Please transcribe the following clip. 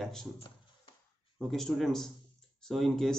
Reaction. Okay students, so in case